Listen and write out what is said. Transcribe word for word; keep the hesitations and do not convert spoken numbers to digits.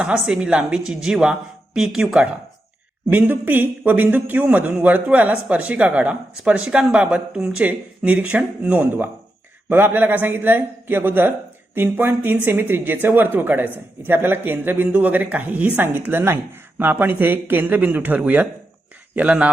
सहा सेमी लांबीची जीवा P Q काढा. बिंदू पी व बिंदू क्यू मधून वर्तुळाला स्पर्शिका काढा. स्पर्शिकांबाबत तुमचे निरीक्षण नोंदवा. बघा, आपल्याला काय सांगितलं आहे की अगोदर तीन पॉईंट तीन सेमी त्रिज्येचं वर्तुळ काढायचं आहे. इथे आपल्याला केंद्रबिंदू वगैरे काहीही सांगितलं नाही. मग आपण इथे एक केंद्रबिंदू ठरवूयात. याला नाव.